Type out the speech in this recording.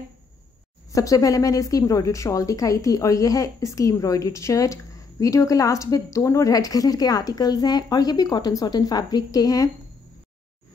सबसे पहले मैंने इसकी एम्ब्रॉयडर्ड शॉल दिखाई थी और यह है इसकी embroidered shirt. Video के लास्ट में दोनों रेड कलर के आर्टिकल्स हैं और ये भी कॉटन सॉटन फैब्रिक के हैं।